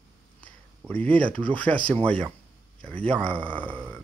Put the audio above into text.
Olivier, il a toujours fait à ses moyens. Ça veut dire,